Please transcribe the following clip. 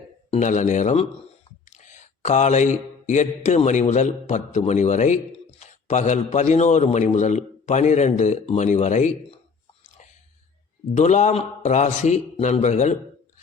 நல்ல நேரம் காலை 8 மணி முதல் 10 மணி வரை, பகல் 11 மணி முதல் 12 மணி வரை. துலாம் ராசி நண்பர்கள்.